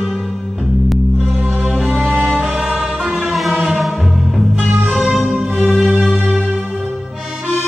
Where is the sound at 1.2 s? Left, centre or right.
Right.